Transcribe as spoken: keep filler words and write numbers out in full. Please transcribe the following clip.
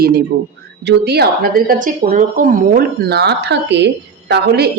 নেব। যদি আপনাদের কাছে কোনো রকম মোল্ড না থাকে, তাহলে।